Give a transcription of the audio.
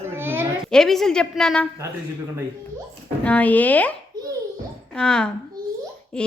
ఏబీసీలు చెప్పు నాన్న. రాత్రికి చెప్పకుండా. ఏ.